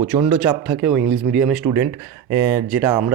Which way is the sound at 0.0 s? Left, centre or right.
Centre.